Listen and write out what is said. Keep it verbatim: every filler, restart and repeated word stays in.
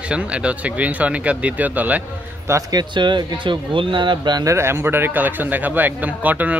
এটা হচ্ছে গ্রিন স্বর্ণিকার দ্বিতীয় তলায়। তো আজকে হচ্ছে কিছু গুলনারা ব্র্যান্ডের এমব্রয়ডারি কালেকশন দেখাবো, একদম কটনের।